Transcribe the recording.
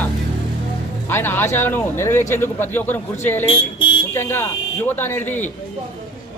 ఆయన ఆశయాలను నెరవేర్చేందుకు ప్రతి ఒక్కరూ కృషి చేయాలి. ముఖ్యంగా యువత అనేది.